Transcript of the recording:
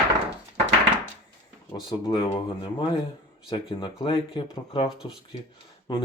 Особливого немає. Всякі наклейки прокрафтовські. Ну,